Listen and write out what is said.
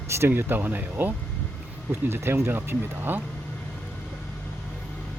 지정이 됐다고 하네요. 이제 대웅전 앞입니다.